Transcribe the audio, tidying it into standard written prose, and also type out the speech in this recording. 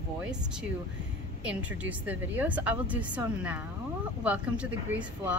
Voice to introduce the video, so I will do so now. Welcome to the Greece vlog.